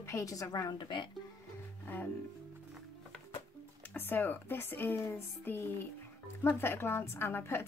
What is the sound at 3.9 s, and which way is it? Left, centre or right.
A woman's voice, left.